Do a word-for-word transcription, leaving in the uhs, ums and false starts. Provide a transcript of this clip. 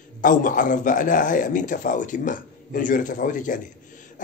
أو معرف بألا هي من تفاوت ما، يعني جورة تفاوت كان.